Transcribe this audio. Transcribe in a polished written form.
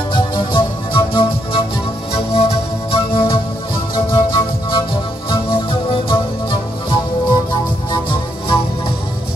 (no speech)